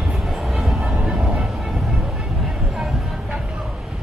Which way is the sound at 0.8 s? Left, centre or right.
Centre.